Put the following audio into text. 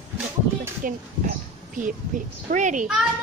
Freaking pretty.